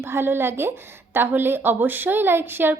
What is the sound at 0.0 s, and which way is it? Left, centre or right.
A woman's voice, right.